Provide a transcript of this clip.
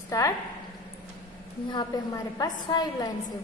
Start. यहाँ पे हमारे पास 5 लाइन्स है।